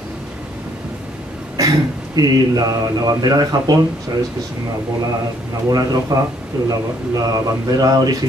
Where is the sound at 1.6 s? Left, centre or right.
Right.